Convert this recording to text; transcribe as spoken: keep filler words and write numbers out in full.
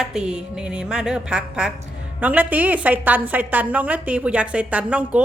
ตีนี่นี่มาเด้อพักพักน้องละตีใส่ตันใส่ตันน้องละตีผู้อยากใส่ตันน้องโก.